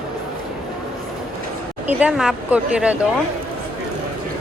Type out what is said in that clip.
ಇದೇ ಮ್ಯಾಪ್ ಕೊಟ್ಟಿರೋದು.